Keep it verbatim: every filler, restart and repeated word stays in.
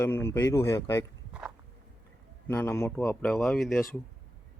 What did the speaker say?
એમને ભર્યું છે કાંઈક નાના મોટું આપણે વાવી દેશું.